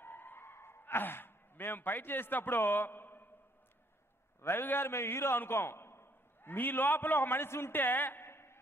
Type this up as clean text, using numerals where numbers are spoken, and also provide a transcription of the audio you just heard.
మేము ఫైట్ చేసేటప్పుడు రవి గారు మేము హీరో అనుకోం. మీ లోపల ఒక మనిషి ఉంటే.